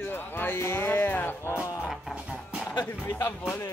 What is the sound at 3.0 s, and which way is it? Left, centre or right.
Speech, left.